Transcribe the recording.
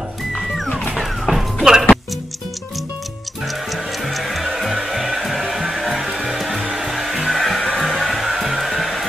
过来。